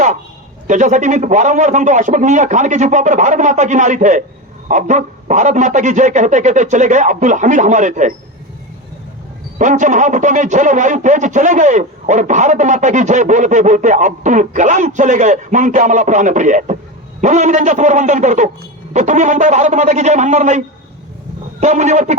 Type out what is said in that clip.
त्याच्यासाठी मी वारंवार सांगतो, अशफाक मियां खान के जुब्बा पर भारत माता की नारी थे. अब्दुल भारत माता की जय कहते कहते चले गए, अब्दुल हमीद हमारे थे. पंच महाभूतों में जल, वायु, तेज चले गए और भारत माता की जय बोलते बोलते अब्दुल कलाम चले गए. म्हणून ते आम्हाला प्राणप्रिय आहेत, म्हणून आम्ही त्यांच्यासमोर वंदन करतो. तर तुम्ही म्हणताय भारत माता की जय म्हणणार नाही. त्या मुलीवरती.